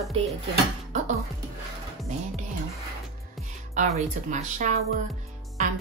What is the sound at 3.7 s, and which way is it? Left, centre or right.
Speech, right.